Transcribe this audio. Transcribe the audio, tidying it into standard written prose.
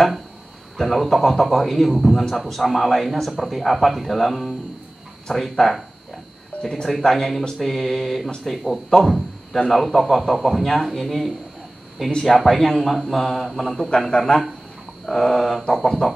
Dan lalu tokoh-tokoh ini hubungan satu sama lainnya seperti apa di dalam cerita ya. Jadi ceritanya ini mesti utuh, dan lalu tokoh-tokohnya ini siapa ini yang menentukan, karena tokoh-tokoh.